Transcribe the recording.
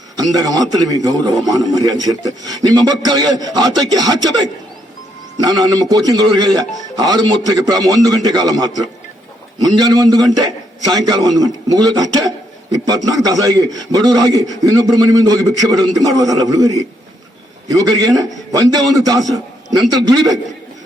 ಅಂದಾಗ ಮಾತ್ರ ನಿಮಗೆ ಗೌರವ, ಮಾನ, ಮರ್ಯಾದೆ ಸೇರುತ್ತೆ. ನಿಮ್ಮ ಮಕ್ಕಳಿಗೆ ಆಟಕ್ಕೆ ಹಚ್ಚಬೇಕು. ನಾನು ನಮ್ಮ ಕೋಚಿಂಗ್ ಹೇಳಿದೆ, 6:30ಕ್ಕೆ ಪ್ರಾರಂಭ, 1 ಗಂಟೆ ಕಾಲ ಮಾತ್ರ. ಮುಂಜಾನೆ 1 ಗಂಟೆ, ಸಾಯಂಕಾಲ 1 ಗಂಟೆ, ಮುಗಿದಕ್ಕೆ ಅಷ್ಟೇ. 24 ತಾಸಾಗಿ ಬಡವರಾಗಿ ಇನ್ನೊಬ್ಬರ ಮನೆ ಮುಂದೆ ಹೋಗಿ ಭಿಕ್ಷೆ ಬೇಡುವಂತೆ ಮಾಡುವುದಲ್ಲ ಹುಡುಗರಿಗೆ. ಯುವಕರಿಗೇನ ಒಂದೇ ಒಂದು ತಾಸು, ನಂತರ ದುಡಿಬೇಕು.